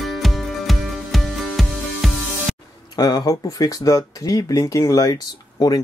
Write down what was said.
How to fix the three blinking lights orange.